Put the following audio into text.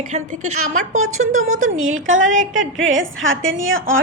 এখান থেকে আমার পছন্দ মতো নীল কালারের একটা ড্রেস হাতে নিয়ে।